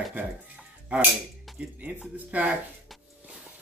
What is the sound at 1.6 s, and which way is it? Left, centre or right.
Speech, right.